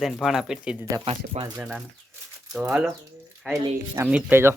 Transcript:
બધાને ભાણા પીરસી દીધા પાંચે પાંચ જણાના. તો હાલો ખાઈ લઈ. અમિતભાઈ જો.